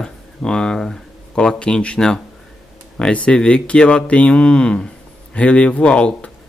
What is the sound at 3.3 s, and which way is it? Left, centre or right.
Speech, centre.